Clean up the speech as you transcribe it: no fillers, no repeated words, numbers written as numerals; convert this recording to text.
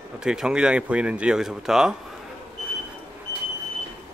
어떻게 경기장이 보이는지 여기서부터.